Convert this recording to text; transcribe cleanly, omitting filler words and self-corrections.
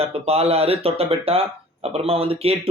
பாலாறு, தொட்டபெட்டா, அப்புறமா வந்து K2.